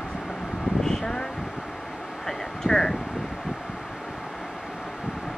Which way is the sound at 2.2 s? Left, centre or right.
Centre.